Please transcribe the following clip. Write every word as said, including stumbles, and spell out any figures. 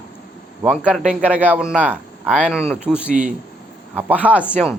వంకర టింకరగా ఉన్న ఆయనను చూసి అపహాస్యం.